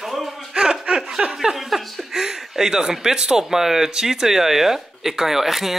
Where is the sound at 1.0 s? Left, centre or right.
Centre.